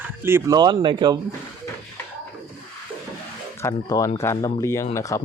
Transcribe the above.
รีบร้อนนะครับ ขั้นตอนการลำเลียงนะครับ